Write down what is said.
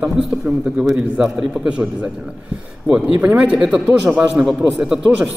Там выступлю, мы договорились завтра, и покажу обязательно. Вот. И понимаете, это тоже важный вопрос, это тоже.